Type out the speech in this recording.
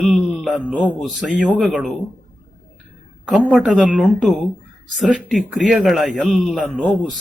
ಎಲ್ಲ ನೋವು ಸಂಯೋಗಗಳು. ಕಮ್ಮಟದಲ್ಲುಂಟು ಸೃಷ್ಟಿ ಕ್ರಿಯೆಗಳ ಎಲ್ಲ ನೋವು.